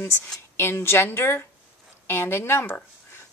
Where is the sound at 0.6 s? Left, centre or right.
Left.